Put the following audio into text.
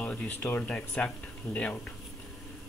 Restore the exact layout.